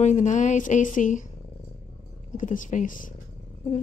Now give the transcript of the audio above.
The nice AC. Look at this face. Look at